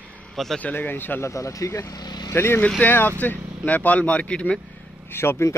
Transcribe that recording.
पता चलेगा इंशाअल्लाह ताला। ठीक है, चलिए मिलते हैं आपसे नेपाल मार्केट में शॉपिंग।